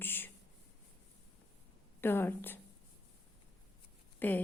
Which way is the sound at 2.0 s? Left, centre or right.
Centre.